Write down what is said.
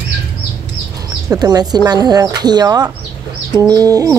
Từ từ mình xi măng hương khió. Nè.